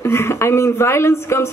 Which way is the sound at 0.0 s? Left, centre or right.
Left.